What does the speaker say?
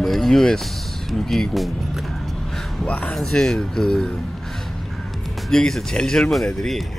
뭐 EOS 620 완전 여기서 제일 젊은 애들이.